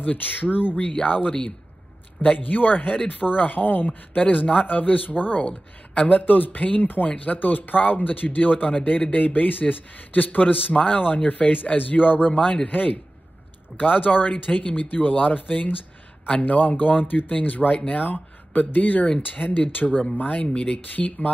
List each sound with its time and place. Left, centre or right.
0.0 s a man's voice: left
1.0 s speech: left
2.3 s a man's voice: left
5.4 s a man's voice: left
18.0 s a man's voice: left
20.9 s a man's voice: left